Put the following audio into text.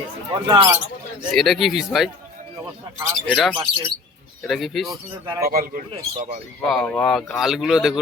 এটা কি ফিস ভাই? এটা এটা কি ফিস? বাবা, গালগুলো দেখুন।